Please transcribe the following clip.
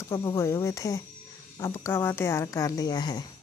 को भिगोए हुए थे, अब कहवा तैयार कर लिया है।